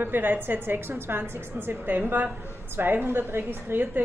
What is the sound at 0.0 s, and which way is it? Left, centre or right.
A woman's voice, right.